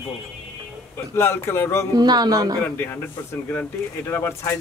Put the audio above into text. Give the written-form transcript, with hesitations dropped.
লাল colour রং না না না, গ্যারান্টি, 100% গ্যারান্টি। এটার আবার সাইজ।